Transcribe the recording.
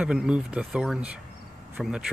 Haven't moved the thorns from the